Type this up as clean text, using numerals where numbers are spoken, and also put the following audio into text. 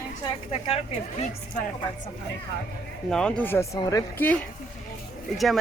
Jak te karpie w Beeks Bergen Safari Park. No, duże są rybki. Idziemy.